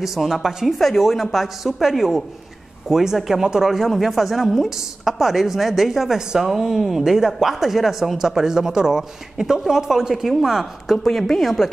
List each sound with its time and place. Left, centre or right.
0.0 s speech: centre
0.7 s speech: centre
11.1 s a woman's voice: centre